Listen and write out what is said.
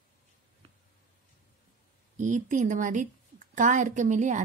ஈத்து இந்த மாதிரி கா இருக்க மேலே.